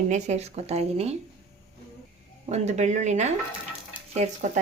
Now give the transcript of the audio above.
ಎಣ್ಣೆ ಸೇರಿಸ್ಕೊತಾ ಇದ್ದೀನಿ. ಒಂದು ಬೆಳ್ಳುಳ್ಳಿನ ಸೇರಿಸ್ಕೊತಾ.